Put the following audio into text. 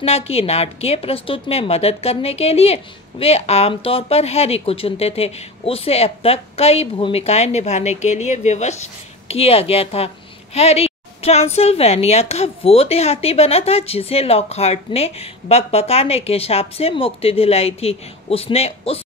घटना की नाटकीय प्रस्तुत में मदद करने के लिए वे आमतौर पर हैरी को चुनते थे। उसे अब तक कई भूमिकाएं निभाने के लिए विवश किया गया था। हैरी ट्रांसिल्वेनिया का वो देहाती बना था जिसे लॉकहार्ट ने बकबकाने के शाप से मुक्ति दिलाई थी। उसने उस।